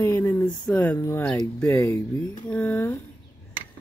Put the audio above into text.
Laying in the sunlight, baby, huh?